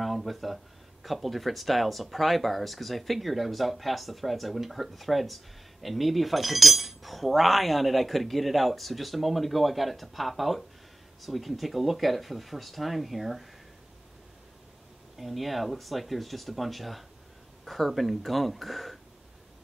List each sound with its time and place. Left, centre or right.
0.0 s a sound: centre
1.0 s speech: centre
15.1 s speech: centre